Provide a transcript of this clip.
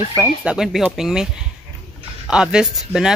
Friends, they're going to be helping me harvest banana.